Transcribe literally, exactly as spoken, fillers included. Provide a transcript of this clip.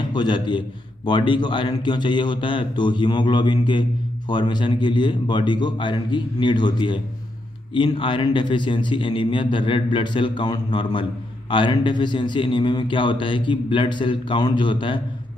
हो जाती है। बॉडी को आयरन क्यों चाहिए होता है? तो हीमोग्लोबिन के फॉर्मेशन के लिए बॉडी को आयरन की नीड होती है। In iron deficiency anemia the red blood cell count normal. Iron deficiency anemia में क्या होता है कि blood cell count जो होता है।